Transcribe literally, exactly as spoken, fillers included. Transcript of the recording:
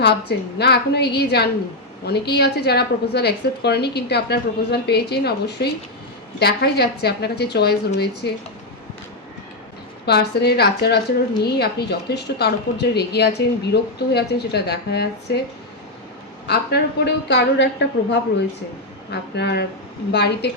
ভাবছেন না, এখনও এগিয়ে যাননি। অনেকেই আছে যারা প্রপোজাল অ্যাকসেপ্ট করেনি, কিন্তু আপনার প্রপোজাল পেয়েছেন, অবশ্যই দেখাই যাচ্ছে আপনার কাছে চয়েস রয়েছে। পার্সনের আচার আচরণ নিয়েই আপনি যথেষ্ট তার উপর যে রেগে আছেন, বিরক্ত হয়ে আছেন, সেটা দেখা যাচ্ছে। আপনার উপরেও কারোর একটা প্রভাব রয়েছে, আপনার বাড়িতে।